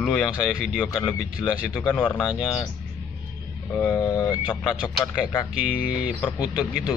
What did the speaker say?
Dulu yang saya videokan lebih jelas itu kan warnanya coklat-coklat kayak kaki perkutut gitu.